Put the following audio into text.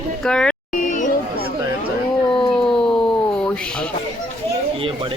कळ ओ. ये बड़े.